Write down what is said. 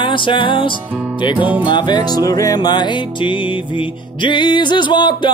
Ice house, take home my Vexilar and my ATV. Jesus walked